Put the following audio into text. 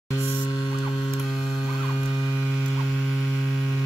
(no speech)